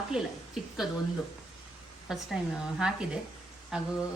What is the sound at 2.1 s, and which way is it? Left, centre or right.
Speech, centre.